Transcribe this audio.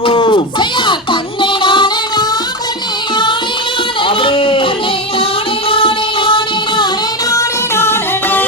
செய்யா தன்னை நானே தன்னை நானே நானே தன்னை நானே நானே நானே நானே நானே நானே.